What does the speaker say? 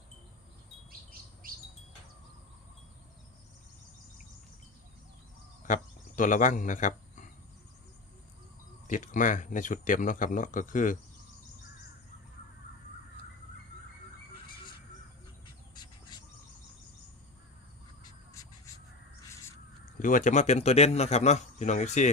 ครับตัวระวังนะครับ ติดเข้ามาในชุดเต็มเนาะครับเนาะก็คือ หรือว่าจะมาเป็นตัวเด่นเนาะครับเนาะพี่น้อง FC